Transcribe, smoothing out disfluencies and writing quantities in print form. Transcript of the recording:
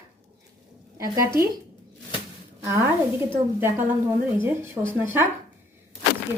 একাটি। আর এদিকে তো দেখালাম তোমাদের এই যে সজনা শাক আজকে।